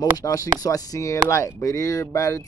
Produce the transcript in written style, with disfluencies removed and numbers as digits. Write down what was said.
Most all sleep, so I see in light. But everybody.